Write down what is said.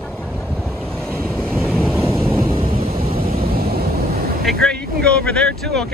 Hey Gray, you can go over there too, okay?